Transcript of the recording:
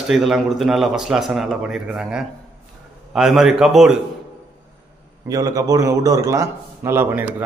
இதெல்லாம் கொடுத்து நல்லா ஃபஸ்ட் கிளாஸாக நல்லா பண்ணியிருக்கிறாங்க. அது மாதிரி கபோர்டு, இங்கே உள்ள கபோர்டுங்க வுட் ஒர்க்லாம் நல்லா பண்ணியிருக்கிறாங்க.